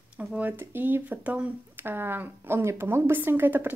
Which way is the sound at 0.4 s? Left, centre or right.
Right.